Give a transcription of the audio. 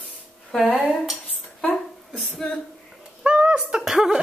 Фыстық па? Ыстық.